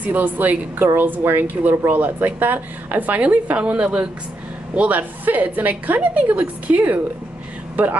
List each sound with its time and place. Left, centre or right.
0.0 s a woman's voice: right
1.6 s a woman's voice: right
4.7 s a woman's voice: right